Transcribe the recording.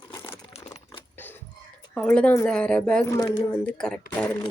அவ்வளோதான், அந்த அரை பேக் மண் வந்து கரெக்டாக இருந்துச்சு.